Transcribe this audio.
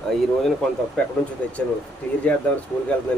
ఈ రోజున కొంత అప్పు ఎక్కడి నుంచో తెచ్చాను, క్లియర్ చేద్దామని స్కూల్కి వెళ్తున్నాను.